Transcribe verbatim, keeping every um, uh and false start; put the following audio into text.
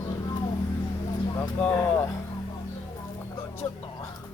แล้วก็ ต่อเชือกต่อ